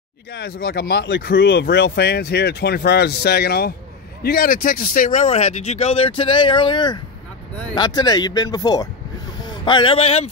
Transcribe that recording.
You guys look like a motley crew of rail fans here at 24 Hours of Saginaw. You got a Texas State Railroad hat. Did you go there today earlier? Not today. Not today. You've been before. All right, everybody having